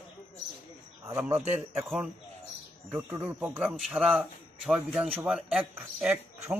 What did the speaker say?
আর আমাদের এখন door to door programme সারা 6 বিধানসভার এক এক।